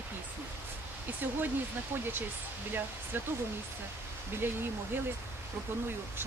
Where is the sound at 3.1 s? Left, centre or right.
Right.